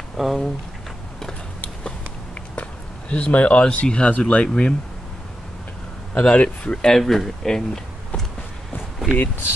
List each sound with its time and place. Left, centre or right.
0.2 s speech: centre
2.5 s speech: left
6.1 s speech: left
6.8 s speech: centre